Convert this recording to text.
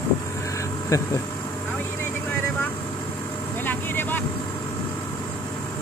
เอาอีกในจังเลยได้ปะ ไปหลังอีได้ปะ